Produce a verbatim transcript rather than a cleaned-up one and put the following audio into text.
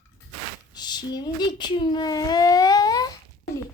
Şimdi kime?